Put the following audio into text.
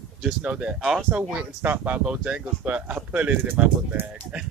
Just know that. I also went and stopped by Bojangles, but I put it in my book bag.